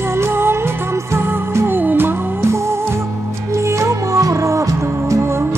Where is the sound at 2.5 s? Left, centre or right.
Right.